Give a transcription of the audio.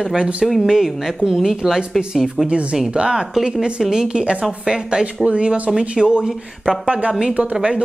Através do seu e-mail, né, com um link lá específico dizendo: ah, clique nesse link, essa oferta é exclusiva somente hoje para pagamento através do